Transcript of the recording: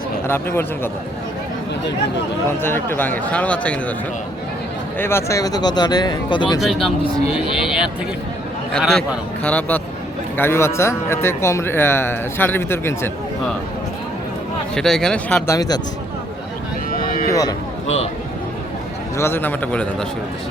আর আপনি বলছেন কত? 50 একটু ভাঙে। ষাঁড় বাচ্চা কিন্তু দর্শক। এই বাচ্চা গাভী তো কত হাটে কত কিনছেন? 50 দাম দিছি, এর থেকে এতে খারাপ আরো। খারাপ গাভী বাচ্চা, এতে কম 60-এর ভিতর কিনছেন। হ্যাঁ। সেটা এখানে 60 দামই চাচ্ছে, কি বলেন? হ্যাঁ। যোগাযোগ নাম্বারটা বলে দেন দর্শকের উদ্দেশ্যে।